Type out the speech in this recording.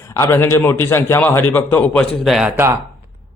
આ પ્રસંગે મોટી સંખ્યામાં હરિભક્તો ઉપસ્થિત રહ્યા હતા.